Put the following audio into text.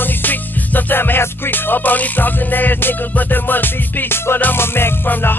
These streets. Sometimes I have to creep up on these saucing ass niggas, but there must be peace. But I'm a Mac from the